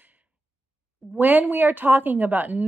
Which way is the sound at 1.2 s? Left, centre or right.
Right.